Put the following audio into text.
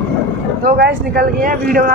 तो गाइस निकल गए हैं वीडियो।